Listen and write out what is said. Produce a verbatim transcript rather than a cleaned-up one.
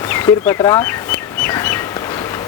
Shirpatrao.